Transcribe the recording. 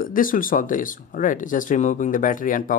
This will solve the issue. All right, just removing the battery and power.